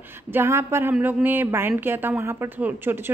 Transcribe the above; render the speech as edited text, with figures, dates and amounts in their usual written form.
जहाँ पर हम लोग ने बाइंड किया था वहाँ पर छोटे छोटे।